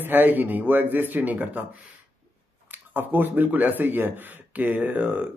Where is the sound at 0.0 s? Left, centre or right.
Right.